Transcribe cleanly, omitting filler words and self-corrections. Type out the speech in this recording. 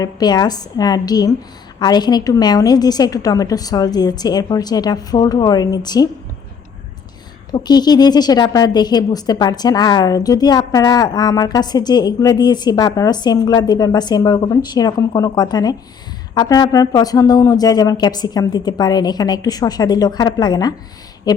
পেঁয়াজ, ডিম, আর এখানে একটু ম্যায়োনিজ দিয়েছি, একটু টমেটো সস দিয়েছি। এরপর হচ্ছে এটা ফোল্ড করে নিচ্ছি। তো কী কী দিয়েছি সেটা আপনারা দেখে বুঝতে পারছেন। আর যদি আপনারা আমার কাছে যে এগুলো দিয়েছি বা আপনারা সেমগুলো দেবেন বা সেমভাবে করবেন সেরকম কোনো কথা নেই। আপনারা আপনার পছন্দ অনুযায়ী যেমন ক্যাপসিকাম দিতে পারেন, এখানে একটু শসা দিলেও খারাপ লাগে না।